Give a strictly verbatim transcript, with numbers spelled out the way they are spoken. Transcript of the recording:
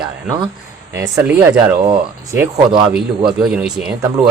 ရတယ်နော်အဲဆယ့်လေးကကြတော့ရဲခေါ်သွားပြီလို့ကိုကပြောချင်လို့ရှိရင် ตำรวจ။